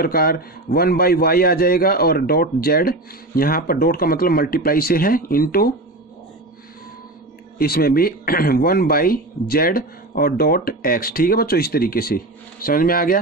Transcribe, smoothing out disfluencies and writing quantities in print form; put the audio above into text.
प्रकार 1 by Y आ जाएगा और डॉट जेड, यहाँ पर डॉट का मतलब मल्टीप्लाई से है, इंटू इसमें भी 1 बाई जेड और डॉट एक्स। ठीक है बच्चों, इस तरीके से समझ में आ गया।